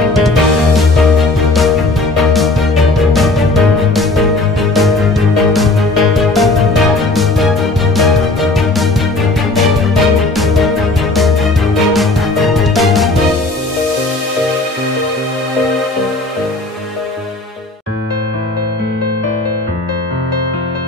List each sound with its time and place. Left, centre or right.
0.1 s music: centre
2.1 s music: centre
11.9 s music: centre